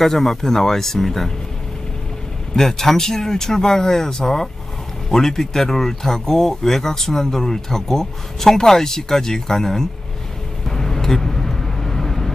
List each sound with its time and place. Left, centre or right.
0.0 s speech: centre
2.5 s speech: centre
10.7 s vehicle: centre